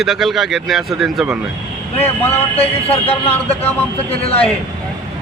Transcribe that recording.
दखल का घेत नाही असं त्यांचं म्हणणं आहे. नाही, मला वाटतं की सरकारनं अर्ध काम आमचं केलेलं आहे.